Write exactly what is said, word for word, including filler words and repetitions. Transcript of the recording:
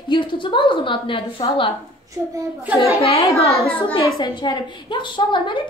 Yırtıcı balığın adı nədir uşaqlar? Köpək balığı. Köpək balığı. Supersən Kərim. Yaxşı uşaqlar, mənə.